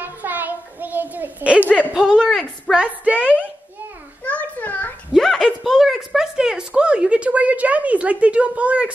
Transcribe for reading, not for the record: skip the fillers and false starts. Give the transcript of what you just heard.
That's why we can do it today. Is it Polar Express Day? Yeah. No, it's not. Yeah, it's Polar Express Day at school. You get to wear your jammies like they do in Polar